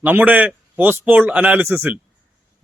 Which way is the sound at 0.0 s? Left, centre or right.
Right.